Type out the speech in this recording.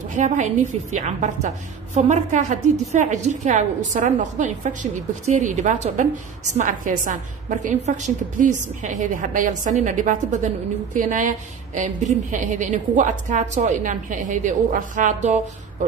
Waxyaabaha inii fiican barta. Fa marka haddii difaaca jirkaaga uu sare noqdo, infection iyo bacteria iyo dhibaato dhan isma arkeysaan. Marka infectionka, please, maxay ahayd, ha dhayalsanina, dhibaato badan uu inagu keenaya. Beri, maxay ahayd, inay kugu adkaato inaa, maxay ahayd, uur qaado. Oo.